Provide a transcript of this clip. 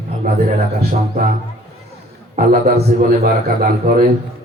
আপনাদের এলাকার সন্তান, আল্লাহ তার জীবনে বারাকা দান করেন।